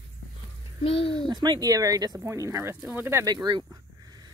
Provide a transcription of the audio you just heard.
Me. This might be a very disappointing harvest. Look at that big root.